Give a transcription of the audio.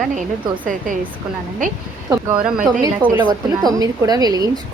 నేను దోశ అయితే వేసుకున్నానండి. గౌరమ్మ అయితే 9 పోగుల ఒత్తులు 9 కూడా వెలిగించుకో.